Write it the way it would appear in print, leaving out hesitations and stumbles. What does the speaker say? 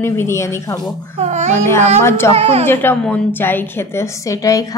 বিরিয়ানি খাবো। মানে আমার যখন যেটা মন চাই খেতে সেটাই।